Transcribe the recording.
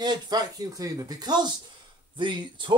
Edge vacuum cleaner because the